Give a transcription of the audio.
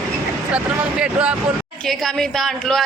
चला तर मग भेटू आपण. केक आम्ही इथं आणलो.